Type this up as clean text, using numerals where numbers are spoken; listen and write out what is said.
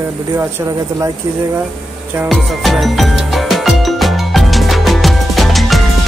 Video अच्छा लगे तो लाइक कीजिएगा, चैनल को सब्सक्राइब कीजिएगा।